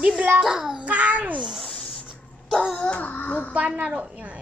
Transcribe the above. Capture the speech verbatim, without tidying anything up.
Di belakang. Lupa naruhnya.